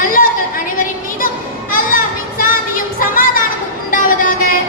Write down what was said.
நல்லோர்கள் அனைவரின் மீதும் அல்லாஹ்வின் சாந்தியும் சமாதானமும் உண்டாவதாக.